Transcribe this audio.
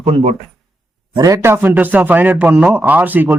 போட்டேன். Rate of interest தான் find out பண்ணணும். R equal.